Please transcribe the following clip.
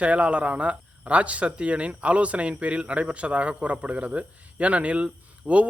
செயலாளரான ராஜ் சத்தியனின் ஆலோசனையின் பேரில் நடைபெற்றதாக கூறப்படுகிறது. ஏனெனில் ஒவ்வொரு